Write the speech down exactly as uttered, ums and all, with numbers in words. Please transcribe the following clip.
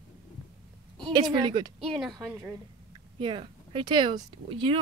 It's really Even a, good. Even a hundred. Yeah. Hey Tails, you know.